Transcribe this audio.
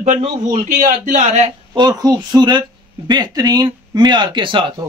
बन्नू वूल की याद दिला रहा है और खूबसूरत बेहतरीन म्यार के साथ हो।